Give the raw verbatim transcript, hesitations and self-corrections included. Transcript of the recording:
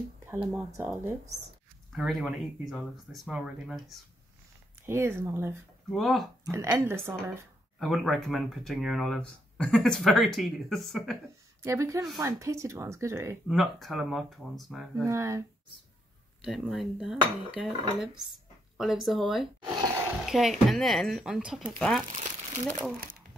Kalamata olives. I really want to eat these olives. They smell really nice. Here's an olive. Whoa! An endless olive. I wouldn't recommend pitting your own olives. It's very tedious. Yeah, we couldn't find pitted ones, could we? Not Kalamata ones, no. No. Don't mind that. There you go, olives. Olives ahoy. Okay, and then on top of that, little